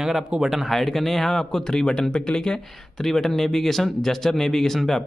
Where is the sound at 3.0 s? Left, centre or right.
Centre.